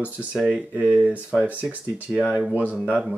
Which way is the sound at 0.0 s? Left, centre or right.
Centre.